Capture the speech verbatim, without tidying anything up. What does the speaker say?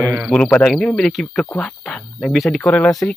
Gunung Padang ini memiliki kekuatan yang bisa dikorelasikan.